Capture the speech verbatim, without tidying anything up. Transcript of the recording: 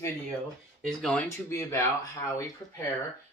Video is going to be about how we prepare.